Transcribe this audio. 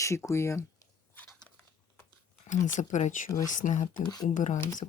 Очікує. Заперечую весь негатив, убираю.